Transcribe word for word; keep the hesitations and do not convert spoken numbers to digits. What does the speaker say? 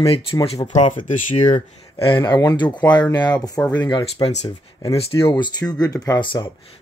Make too much of a profit this year, and I wanted to acquire now before everything got expensive, and this deal was too good to pass up.